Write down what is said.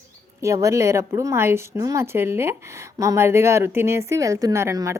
ఎవరు లేరప్పుడు మా ఇష్ణు, మా చెల్లి, మా మరిది గారు తినేసి వెళ్తున్నారనమాట.